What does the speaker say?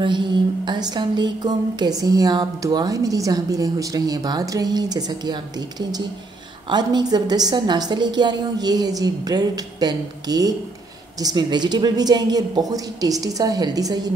रहीम। अस्सलाम वालेकुम, कैसे हैं आप? दुआ है मेरी जहाँ भी रहें खुश रहें, आबाद रहें। जैसा कि आप देख रहे हैं जी, आज मैं एक ज़बरदस्त सा नाश्ता लेके आ रही हूँ। ये है जी bread pan cake, जिसमें वेजिटेबल भी जाएंगे और बहुत ही टेस्टी सा हेल्दी सा ये।